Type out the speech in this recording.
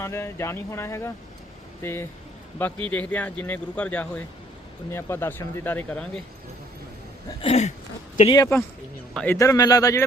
جا نہیں ہونا ہیگا، تے باقی دیکھدے آ جنے گرو گھر جا ہوئے اونے آپاں درشن دیدارے کراں گے۔ چلیے آپاں ایدھر۔ مینوں لگدا جیہڑے۔